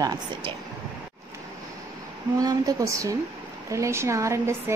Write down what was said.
Transitive. മൂന്നാമത്തെ question, relation ആറിന്റെ.